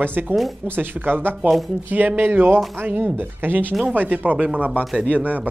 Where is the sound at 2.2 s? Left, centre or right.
Right.